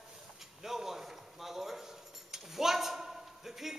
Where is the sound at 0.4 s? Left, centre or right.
Centre.